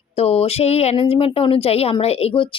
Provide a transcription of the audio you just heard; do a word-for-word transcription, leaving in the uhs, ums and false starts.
তো সেই অ্যারেঞ্জমেন্টটা অনুযায়ী আমরা এগোচ্ছি।